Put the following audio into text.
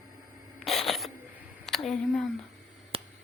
Elim yandı.